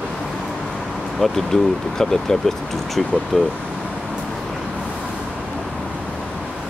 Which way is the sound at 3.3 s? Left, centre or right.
Centre.